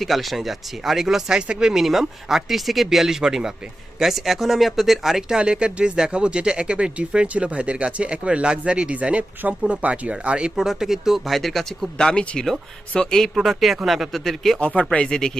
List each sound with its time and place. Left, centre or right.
0.0 s speech: centre
1.7 s speech: centre
5.4 s speech: centre
10.5 s speech: centre
11.9 s speech: centre
13.3 s speech: centre
14.6 s speech: left
14.9 s speech: centre